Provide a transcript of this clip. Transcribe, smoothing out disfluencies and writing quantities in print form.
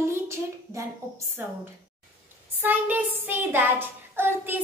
Related than observed. Scientists say that Earth is